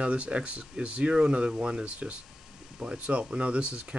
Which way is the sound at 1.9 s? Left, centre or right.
Right.